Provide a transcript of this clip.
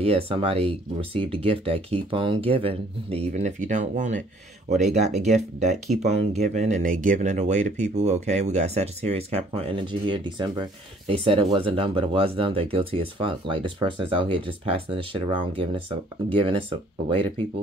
Yeah, somebody received a gift that keep on giving, even if you don't want it. Or they got the gift that keep on giving and they giving it away to people, okay? We got Sagittarius, Capricorn energy here, December. They said it wasn't done, but it was done. They're guilty as fuck. Like, this person's out here just passing this shit around, giving this away to people.